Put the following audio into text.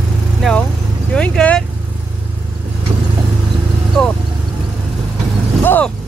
No, doing good. Oh. Oh.